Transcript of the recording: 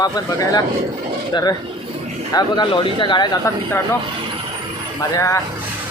आपण बघायला. तर ह्या बघा, लोडिंगच्या गाड्या जातात मित्रांनो. माझ्या.